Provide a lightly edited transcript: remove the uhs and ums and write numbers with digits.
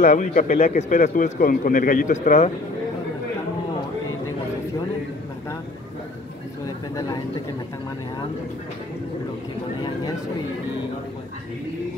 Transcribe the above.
La única pelea que esperas tú es con el Gallito Estrada. Bueno, estamos en negociaciones, ¿verdad? Eso depende de la gente que me están manejando, los que manejan eso y pues.